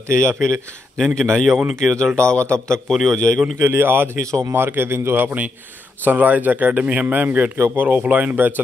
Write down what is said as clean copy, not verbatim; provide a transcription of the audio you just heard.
है या फिर जिनकी नहीं है उनकी रिजल्ट आओगा तब तक पूरी हो जाएगी। उनके लिए आज ही सोमवार के दिन जो है अपनी सनराइज एकेडमी है मैम गेट के ऊपर ऑफलाइन बैच।